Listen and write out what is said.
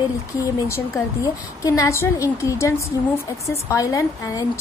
लिखी है, मेंशन कर दी है कि natural ingredients remove excess oil and.